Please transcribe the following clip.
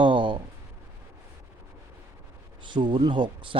063